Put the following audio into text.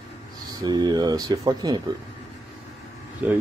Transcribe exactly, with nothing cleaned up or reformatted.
C'est euh, c'est fucké un peu.